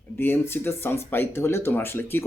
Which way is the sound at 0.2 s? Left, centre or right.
Left.